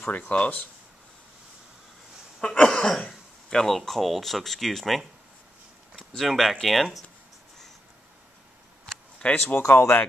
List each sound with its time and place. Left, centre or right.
0.1 s speech: left
2.4 s cough: centre
3.1 s speech: centre
9.2 s speech: left
9.6 s speech: left